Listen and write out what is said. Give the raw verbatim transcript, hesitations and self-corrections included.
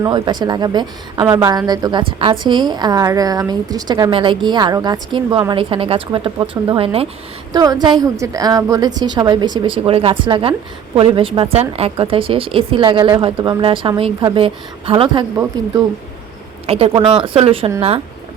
ওই পাশে লাগাবে। আমার বারান্দায় তো গাছ আছেই, আর আমি ত্রিশ টাকার মেলায় গিয়ে আরও গাছ কিনবো। আমার এখানে গাছ খুব একটা পছন্দ হয় নাই। তো যাই হোক, যেটা বলেছি, সবাই বেশি বেশি করে গাছ লাগান, পরিবেশ বাঁচান, এক কথায় শেষ। এসি লাগালে হয়তো আমরা সাময়িকভাবে ভালো থাকবো, কিন্তু এটা কোনো সলিউশন না।